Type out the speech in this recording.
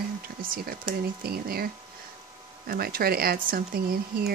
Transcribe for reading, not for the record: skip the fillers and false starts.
I'm trying to see if I put anything in there. I might try to add something in here.